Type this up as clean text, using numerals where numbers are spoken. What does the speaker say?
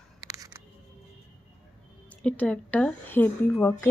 এটা একটা হেভি ওয়ার্কের।